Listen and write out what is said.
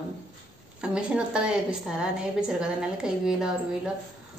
Machine ఉత్తగా నేర్పిస్తారా? నేర్పించరు కదా. నెలకి 5,000 6,000.